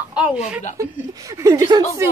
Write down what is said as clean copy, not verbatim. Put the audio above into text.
All of them. You can see.